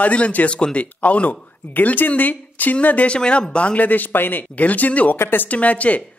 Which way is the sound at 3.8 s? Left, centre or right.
Left.